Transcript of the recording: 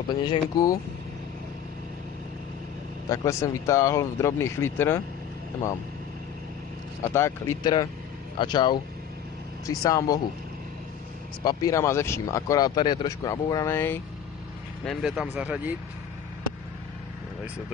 Peněženku. Takhle jsem vytáhl v drobných litr. Nemám. A tak litr a čau. Přísahám bohu. S papírama ze vším, akorát tady je trošku nabouranej. Nejde tam zařadit. Tady se to.